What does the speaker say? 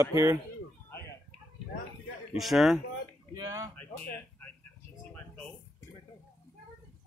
Up here? You sure? Yeah. I can't. You see my toe?